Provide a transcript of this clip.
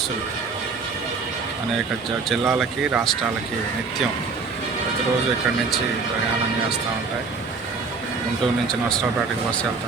బస్సులు అనేక జిల్లాలకి, రాష్ట్రాలకి నిత్యం ప్రతిరోజు ఇక్కడి నుంచి ప్రయాణం చేస్తూ ఉంటాయి. గుంటూరు నుంచి నర్సరావుపేటకి బస్సు వెళ్తాం.